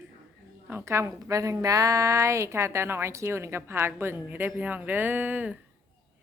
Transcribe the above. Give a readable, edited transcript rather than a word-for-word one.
น้องคำก็ไปทางได้ค่ะแต่น้องไอคิวนี่ก็พากเบิ่งให้ได้อพี่น้องเด้อ